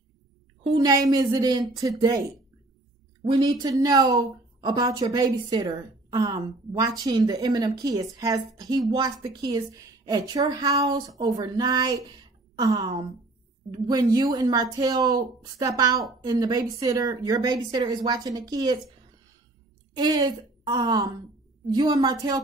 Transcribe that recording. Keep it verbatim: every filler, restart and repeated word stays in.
Who name is it in today? We need to know about your babysitter um, watching the Eminem kids. Has he watched the kids at your house overnight? Um, when you and Martell step out and the babysitter, your babysitter is watching the kids, is um you and Martell